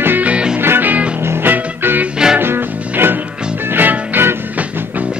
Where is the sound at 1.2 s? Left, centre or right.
Right.